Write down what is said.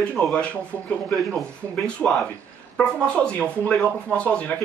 De novo, eu acho que é um fumo que eu comprei de novo, um fumo bem suave. Pra fumar sozinho, é um fumo legal pra fumar sozinho, não é.